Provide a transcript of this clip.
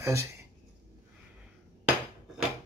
ऐसे।